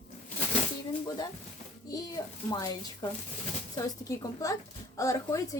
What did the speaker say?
Ось такий він буде. І маєчка. Це ось такий комплект, але рахується.